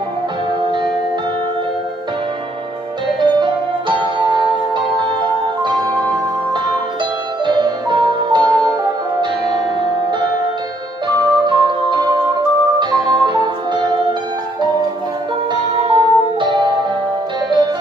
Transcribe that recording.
(no speech)